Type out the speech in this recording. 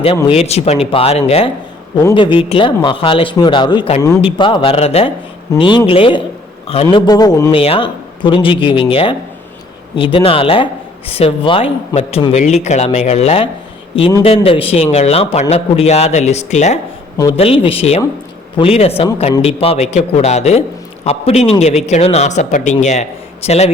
இதை முயற்சி பண்ணி பாருங்கள். உங்கள் வீட்டில் மகாலட்சுமியோட அருள் கண்டிப்பாக வர்றதை நீங்களே அனுபவ உண்மையாக புரிஞ்சுக்குவீங்க. இதனால் செவ்வாய் மற்றும் வெள்ளிக்கிழமைகளில் இந்தந்த விஷயங்கள்லாம் பண்ணக்கூடியாத லிஸ்ட்டில் முதல் விஷயம் புளிரசம் கண்டிப்பாக வைக்கக்கூடாது. அப்படி நீங்கள் வைக்கணும்னு ஆசைப்பட்டீங்க, சில.